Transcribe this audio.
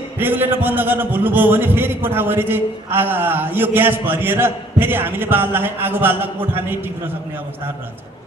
Regulator बन्द गर्न भुल्नुभयो भने फेरि कोठाभरि चाहिँ यो ग्यास भरिएर फेरि हामीले बाल्दा, आगो बाल्दा कोठा नै टिक्न सक्ने अवस्थाहरू रहन्छ।